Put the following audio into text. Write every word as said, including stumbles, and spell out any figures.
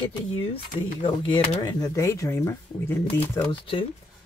Get to use the Go-Getter and the Daydreamer. We didn't need those two.